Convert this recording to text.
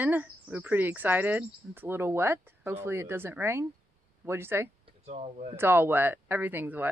We're pretty excited. It's a little wet. Hopefully it doesn't rain. What'd you say? It's all wet. It's all wet. Everything's wet.